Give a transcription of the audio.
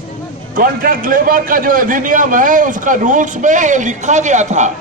Contract labour का जो अधिनियम है उसका रूल्स में ये लिखा गया था।